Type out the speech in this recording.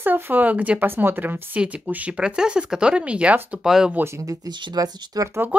Где посмотрим все текущие процессы, с которыми я вступаю в осень 2024 года.